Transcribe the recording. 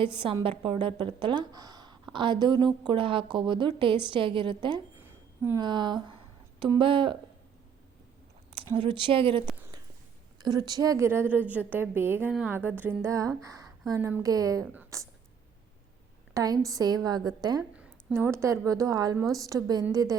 Sambar powder ಬರುತ್ತಲ್ಲ, ಅದೂ ಕೂಡ ಹಾಕ್ಕೋಬೋದು. ಟೇಸ್ಟಿಯಾಗಿರುತ್ತೆ, ತುಂಬ ರುಚಿಯಾಗಿರುತ್ತೆ. ರುಚಿಯಾಗಿರೋದ್ರ ಜೊತೆ ಬೇಗನೂ ಆಗೋದ್ರಿಂದ ನಮಗೆ ಟೈಮ್ ಸೇವ್ ಆಗುತ್ತೆ. ನೋಡ್ತಾ ಇರ್ಬೋದು, ಆಲ್ಮೋಸ್ಟ್ ಬೆಂದಿದೆ.